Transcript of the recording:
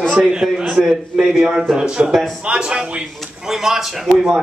Say things that maybe aren't the best. Macho. Muy macho. Muy macho.